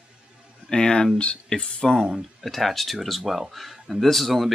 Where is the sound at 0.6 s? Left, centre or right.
Left.